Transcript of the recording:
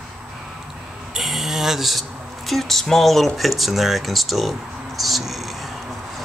And there's a few small little pits in there I can still see.